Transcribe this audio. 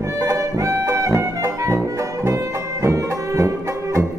(no speech)